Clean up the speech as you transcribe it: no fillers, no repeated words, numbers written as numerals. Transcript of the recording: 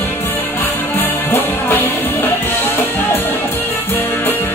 คนไหน